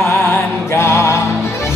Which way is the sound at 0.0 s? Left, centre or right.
Left.